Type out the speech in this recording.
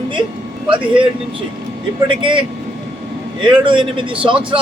17 నుంచి ఇప్పటికీ 7-8 సంవత్సరాలు.